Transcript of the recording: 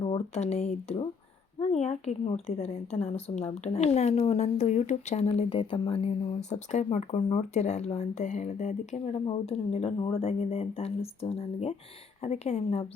ನೋಡ್ತಾನೇ ಇದ್ದರು. ನಾನು ಯಾಕೆ ಹೀಗೆ ನೋಡ್ತಿದ್ದಾರೆ ಅಂತ ನಾನು ಸುಮ್ಮನಾಗ್ಬಿಟ್ಟೆ. ನಾನು ನಂದು ಯೂಟ್ಯೂಬ್ ಚಾನಲ್ ಇದೆ ತಮ್ಮ, ನೀನು ಸಬ್ಸ್ಕ್ರೈಬ್ ಮಾಡ್ಕೊಂಡು ನೋಡ್ತೀರಾ ಅಲ್ವಾ ಅಂತ ಹೇಳಿದೆ. ಅದಕ್ಕೆ ಮೇಡಮ್ ಹೌದು, ನಿಮ್ಮನ್ನೆಲ್ಲೋ ನೋಡೋದಾಗಿದೆ ಅಂತ ಅನ್ನಿಸ್ತು ನನಗೆ, ಅದಕ್ಕೆ ನಿಮ್ಮನ್ನ.